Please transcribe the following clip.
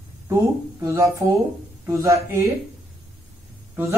2 2 za 4, 2 za 8, 2 za.